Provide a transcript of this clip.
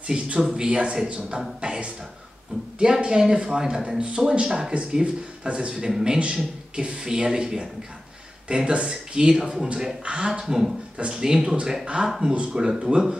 Sich zur Wehr setzen und dann beißt er. Und der kleine Freund hat so ein starkes Gift, dass es für den Menschen gefährlich werden kann. Denn das geht auf unsere Atmung, das lähmt unsere Atemmuskulatur.